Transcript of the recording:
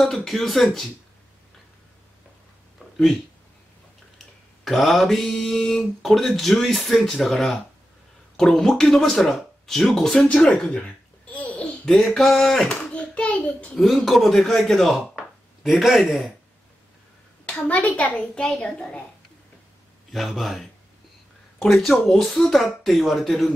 あと9センチ。うい。ガビーン。これで11センチだから、これ思いっきり伸ばしたら15センチぐらいいくんじゃない？でかい。でかいですね。うんこもでかいけど、でかいね。噛まれたら痛いよ、それ。やばい。これ一応オスだって言われてるん